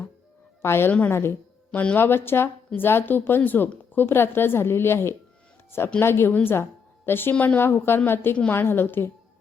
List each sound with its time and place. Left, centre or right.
0.6 s a woman's voice: left